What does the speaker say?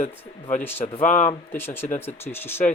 1722, 1736.